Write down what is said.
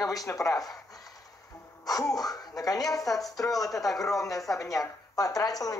Обычно прав. Фух, наконец-то отстроил этот огромный особняк. Потратил на